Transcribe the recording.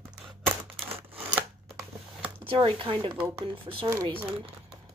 It's already kind of open for some reason.